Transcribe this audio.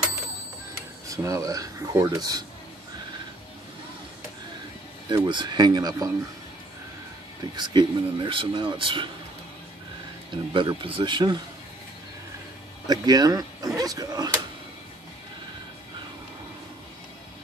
So now the cord is, it was hanging up on the escapement in there, so now it's in a better position. Again, I'm just gonna